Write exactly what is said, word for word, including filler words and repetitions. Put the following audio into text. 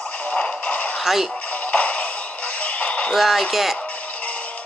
はい。うわー、いけ。